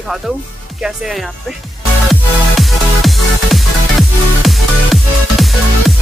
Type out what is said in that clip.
दिखाता हूँ कैसे है यहाँ पे।